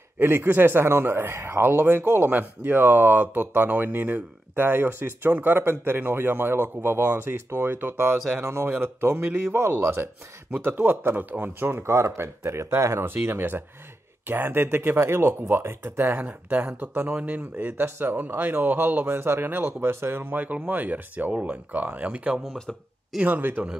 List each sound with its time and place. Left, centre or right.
0.5 s speech: right
8.4 s speech: right
8.6 s speech: right
10.6 s speech: right
11.8 s speech: right
13.0 s speech: right
16.2 s speech: right
17.2 s speech: right
17.6 s speech: right
20.5 s speech: right
23.2 s speech: right